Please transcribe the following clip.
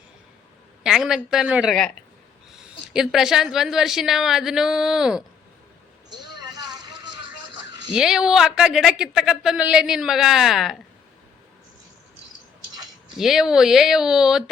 ಹೆಂಗ್ ನಗ್ತಾನ ನೋಡ್ರಗ. ಇದು ಪ್ರಶಾಂತ್ 1 ವರ್ಷ ನಾವು ಅದನ್ನು. ಏ ಓ ಅಕ್ಕ, ಗಿಡ ಕಿತ್ತಕತ್ತನಲ್ಲೇ ನಿನ್ ಮಗ. ಏ ಓ ಏ ಓ.